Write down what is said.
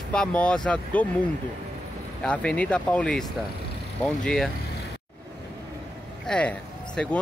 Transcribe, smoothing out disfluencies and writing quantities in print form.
Famosa do mundo, a Avenida Paulista. Bom dia. Segundo